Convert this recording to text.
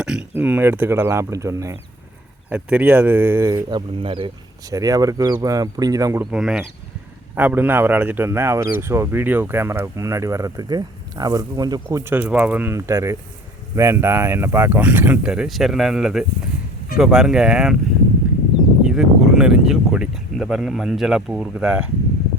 எடுத்துக்கிடலாம் அப்படின்னு சொன்னேன். அது தெரியாது அப்படின்னாரு. சரி, அவருக்கு பிடுங்கி தான் கொடுப்போமே அப்படின்னு அவரை அழைச்சிட்டு வந்தேன். அவர் வீடியோ கேமராவுக்கு முன்னாடி வர்றதுக்கு அவருக்கு கொஞ்சம் கூச்ச சுபாவம்ட்டார். வேண்டாம், என்னை பார்க்க வேண்டான்ட்டார். சரி, நல்லது. இப்போ பாருங்கள், இது குறுநெறிஞ்சில் கொடி. இந்த பாருங்கள், மஞ்சளாக பூ இருக்குதா?